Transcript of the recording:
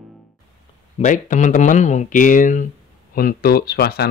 Baik teman-teman, mungkin untuk suasana